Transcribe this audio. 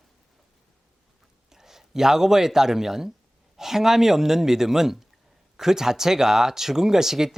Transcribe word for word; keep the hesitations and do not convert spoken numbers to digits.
야고보에 따르면 행함이 없는 믿음은 그 자체가 죽은 것이기.